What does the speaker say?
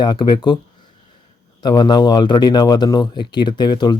ಹಾಕಬೇಕು. ಅಥವಾ ನಾವು ಆಲ್ರೆಡಿ ನಾವು ಅದನ್ನು ಎಕ್ಕಿರ್ತೇವೆ, ತೊಳೆದು.